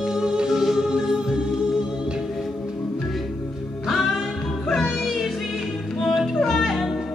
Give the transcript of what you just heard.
I'm crazy for trying.